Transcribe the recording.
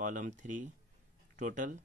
Column 3, total.